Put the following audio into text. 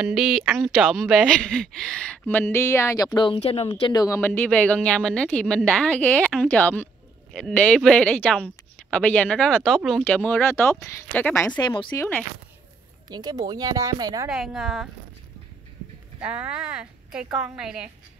Mình đi ăn trộm về. Mình đi dọc đường trên đường mà mình đi về gần nhà mình ấy, thì mình đã ghé ăn trộm để về đây trồng. Và bây giờ nó rất là tốt luôn, trời mưa rất là tốt. Cho các bạn xem một xíu nè. Những cái bụi nha đam này nó đang đó, cây con này nè.